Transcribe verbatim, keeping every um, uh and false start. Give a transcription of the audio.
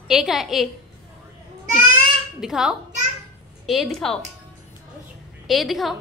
ए कहाँ है? ए दिखाओ, ए दिखाओ, ए दिखाओ।